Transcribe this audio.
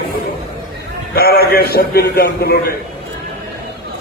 তার আগে এরশাদ বিরোধী আন্দোলনে।